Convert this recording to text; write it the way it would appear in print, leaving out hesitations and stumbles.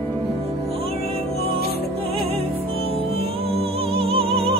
What a wonderful world.